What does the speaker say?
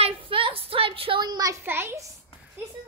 My first time showing my face. This is